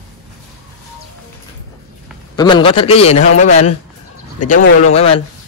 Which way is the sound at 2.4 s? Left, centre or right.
Centre.